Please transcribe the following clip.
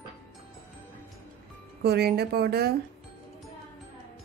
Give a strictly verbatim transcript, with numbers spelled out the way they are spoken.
coriander powder.